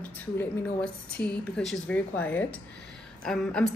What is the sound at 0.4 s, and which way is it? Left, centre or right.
A woman's voice, centre.